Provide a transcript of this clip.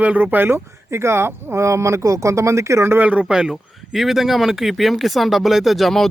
రూపాయలు, ఇక మనకు కొంతమందికి 2000 రూపాయలు. ఈ విధంగా మనకి PM Kisan డబ్బులు అయితే జమ.